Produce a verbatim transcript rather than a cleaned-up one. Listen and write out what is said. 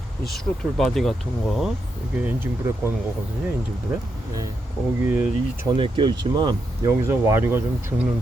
이 throttle body 같은 거, 이게 엔진 브레이크 거는 거거든요. 엔진 브레이크. 네. 거기에 이 전에 껴 있지만 여기서 와류가 좀 죽는.